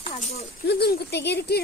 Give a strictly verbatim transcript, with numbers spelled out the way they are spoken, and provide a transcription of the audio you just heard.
Lugung ku tegir ki.